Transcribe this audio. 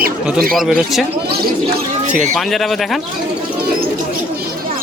নতুন পর বেরোচ্ছে। ঠিক আছে, পাঞ্জাটা আবার দেখান।